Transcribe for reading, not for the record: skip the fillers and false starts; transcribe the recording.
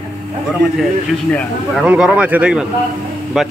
গরম আছে, এখন গরম আছে, দেখবেন।